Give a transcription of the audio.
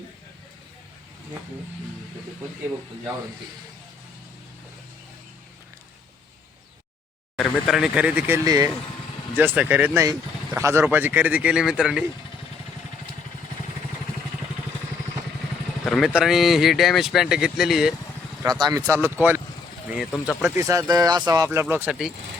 कोणती बघ तुझी आवडते. तर मित्रांनी खरेदी केली आहे, जास्त खरेदी नाही, तर 1000 रुपयाची खरेदी केली मित्रांनी. तर मित्रांनी ही डॅमेज पॅन्ट घेतलेली आहे. तर आता आम्ही चाललो कॉल आणि तुमचा प्रतिसाद असावा आपल्या ब्लॉगसाठी.